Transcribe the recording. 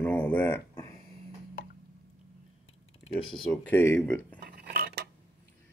And all that. I guess it's okay, but.